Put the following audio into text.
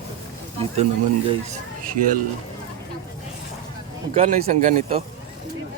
Dito naman guys, shell. Magkano isang ganito?